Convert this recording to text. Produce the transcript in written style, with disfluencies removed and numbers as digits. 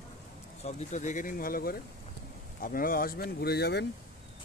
সব দিকটা দেখে নিন ভালো করে, আপনারাও আসবেন, ঘুরে যাবেন।